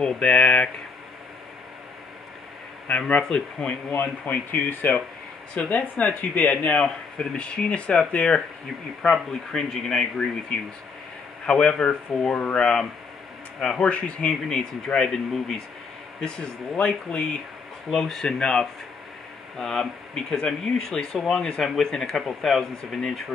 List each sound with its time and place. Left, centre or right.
0.0 s speech: left
3.2 s speech: centre
3.9 s speech: left
9.0 s speech: centre
11.4 s speech: centre
13.8 s speech: left
15.0 s speech: centre